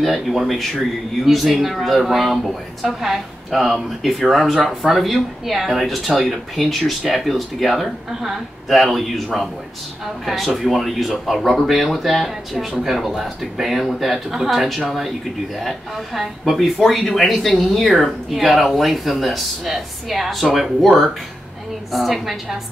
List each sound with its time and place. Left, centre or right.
0.0 s speech: centre